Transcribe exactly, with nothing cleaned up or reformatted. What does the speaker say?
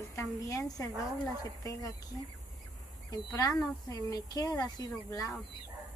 También se dobla, se pega aquí. Temprano se me queda así doblado.